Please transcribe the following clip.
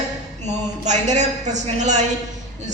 ഭയങ്കര പ്രശ്നങ്ങളായി.